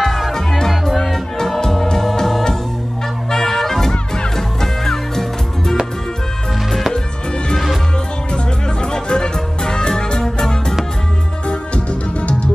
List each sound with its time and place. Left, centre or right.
0.0 s music: centre
0.7 s music: centre
3.3 s music: centre
8.8 s music: left
11.4 s music: left